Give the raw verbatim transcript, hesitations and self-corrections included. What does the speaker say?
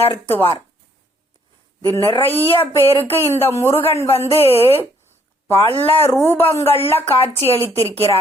உணர்த்துவார். இது நிறைய பேருக்கு இந்த முருகன் வந்து பல ரூபங்கள்ல காட்சி அளித்திருக்கிறார்.